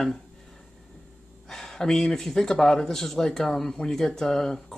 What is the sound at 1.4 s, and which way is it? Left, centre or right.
Speech, centre.